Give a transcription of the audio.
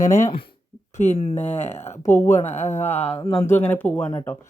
അങ്ങനെ പിന്നെ പോവുകയാണ് നന്ദു, അങ്ങനെ പോവുകയാണ് കേട്ടോ.